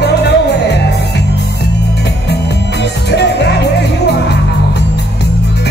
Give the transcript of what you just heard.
Go nowhere. Stay right where you are.